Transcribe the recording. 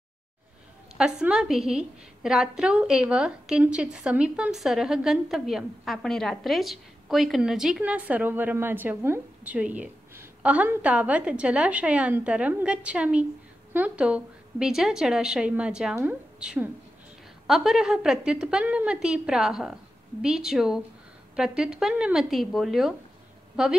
અસ્માભિઃ રાત્રૌ એવ કિંચિત સમીપમ સરઃ ગંતવ્યમ. આપણે રાત્રે જ કોઈક નજીકના સરોવરમાં જવું જોઈએ. અહમ તાવત જલાશયાંતરમ ગચ્છામિ. હું તો બીજા જળાશયમાં જાઉં છું. અપરઃ પ્રત્યુત્પન્નમતિ પ્રાહ. બીજો પ્રત્યુત્પન્નમતિ બોલ્યો.